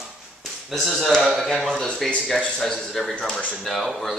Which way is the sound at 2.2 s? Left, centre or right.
Centre.